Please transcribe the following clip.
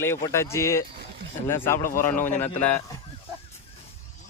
இலையை போட்டாச்சு, எல்லாம் சாப்பிட போகிறோம் இன்னும் கொஞ்ச நேரத்தில்.